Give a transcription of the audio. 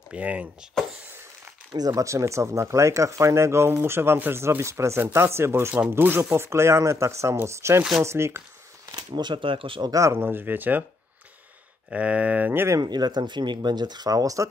5. I zobaczymy, co w naklejkach fajnego. Muszę Wam też zrobić prezentację, bo już mam dużo powklejane, tak samo z Champions League. Muszę to jakoś ogarnąć, wiecie. Nie wiem, ile ten filmik będzie trwał. Ostatnio